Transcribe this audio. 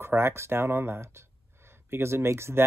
cracks down on that because it makes